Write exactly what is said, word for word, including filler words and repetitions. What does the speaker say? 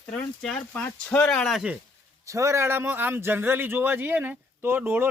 ત્રણ, ચાર, પાંચ, છ રાડા છે. છ રાડામાં આમ જનરલી જોવા જઈએ ને તો ડોળો.